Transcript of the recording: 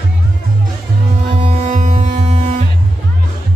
(no speech)